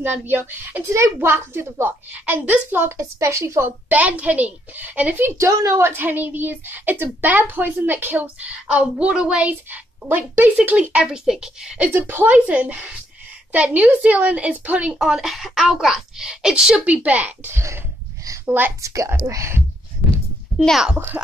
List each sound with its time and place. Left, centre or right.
0.0 s a woman's voice: right
0.8 s a woman's voice: right
1.2 s a woman's voice: right
3.0 s a woman's voice: right
3.9 s a woman's voice: centre
5.5 s a woman's voice: right
5.8 s a woman's voice: right; by 9.5 s centre
9.5 s a woman's voice: right
11.9 s a woman's voice: right
15.0 s a woman's voice: centre; by 18.7 s right
18.8 s a woman's voice: right
20.5 s speech: centre